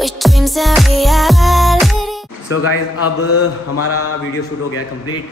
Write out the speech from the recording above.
Dreams and reality. So guys अब हमारा video shoot हो गया कंप्लीट।